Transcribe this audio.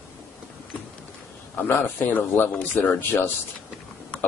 I'm not a fan of levels that are just a